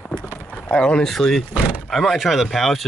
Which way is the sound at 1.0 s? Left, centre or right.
Centre.